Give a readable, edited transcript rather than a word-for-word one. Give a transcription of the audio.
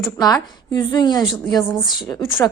Çocuklar, yüzün yazılışı 3